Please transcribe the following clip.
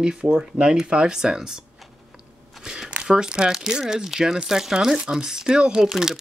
95 cents. First pack here has Genesect on it. I'm still hoping to